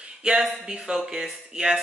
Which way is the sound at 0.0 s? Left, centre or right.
Right.